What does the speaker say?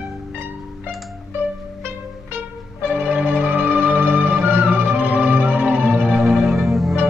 (no speech)